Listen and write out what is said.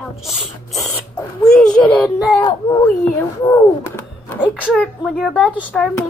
Just squeeze it in there. Ooh, yeah, woo. Make sure when you're about to start